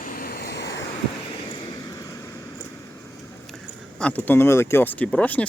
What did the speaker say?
А, тут оновили кіоски Брошнів.